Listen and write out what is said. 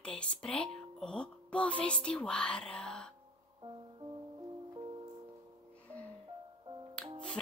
Despre o povestioară.